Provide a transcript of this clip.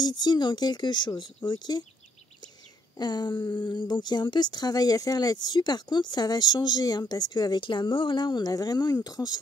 Légitime dans quelque chose, ok? Donc il y a un peu ce travail à faire là-dessus. Par contre, ça va changer, hein, parce qu'avec la mort, là, on a vraiment une transformation.